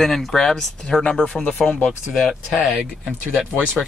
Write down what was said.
In and grabs her number from the phone book through that tag and through that voice